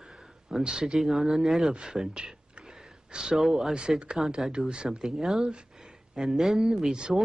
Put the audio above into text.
on sitting on an elephant. So I said, can't I do something else? And then we saw